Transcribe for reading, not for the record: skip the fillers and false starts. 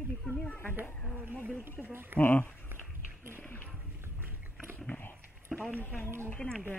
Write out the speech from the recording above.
Di sini ada mobil gitu, Bang. Kalau misalnya mungkin ada.